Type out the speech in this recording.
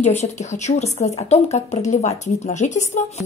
Я все-таки хочу рассказать о том, как продлевать вид на жительство.